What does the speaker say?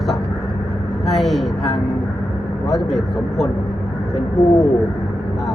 ศัพท์ ให้ทาง ร้อยตำรวจเอกสมพลเป็นผู้